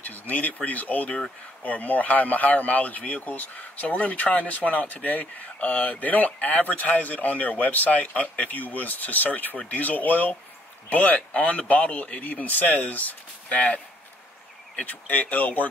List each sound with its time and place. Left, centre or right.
0.0 s speech: left
14.8 s speech: left